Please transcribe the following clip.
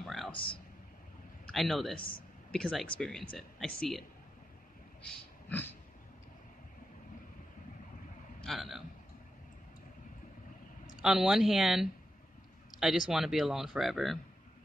Else. I know this because I experience it. I see it. I don't know. On one hand, I just want to be alone forever.